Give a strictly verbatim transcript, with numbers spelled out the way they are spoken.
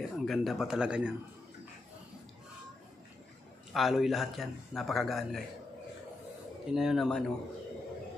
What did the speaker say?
Ang ganda pa talaga niyan. Alloy lahat yan. Napakagaan, guys. Tingnan nyo naman, oh.